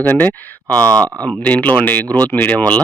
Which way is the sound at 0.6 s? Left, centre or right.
Centre.